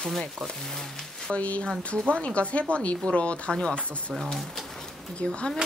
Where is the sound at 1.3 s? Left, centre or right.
Left.